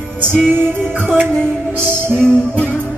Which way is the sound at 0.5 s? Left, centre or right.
Right.